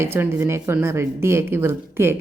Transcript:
കൊണ്ട് ഇതിനെയൊക്കെ ഒന്ന് റെഡിയാക്കി വൃത്തിയാക്കി.